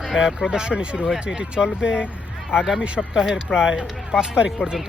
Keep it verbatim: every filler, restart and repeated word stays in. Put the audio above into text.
প্রদর্শনী শুরু হয়েছে। এটি চলবে আগামী সপ্তাহের প্রায় পাঁচ তারিখ পর্যন্ত।